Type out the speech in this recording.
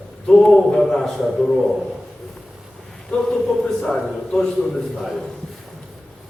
Довга наша дорога. Тобто по Писанню, точно не знаю.